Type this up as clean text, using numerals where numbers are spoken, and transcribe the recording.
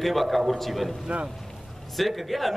Kai ba kahurci bane. Sai ka gaya.